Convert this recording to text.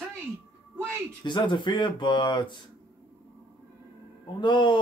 Hey, wait! He's not defeated, but... Oh no!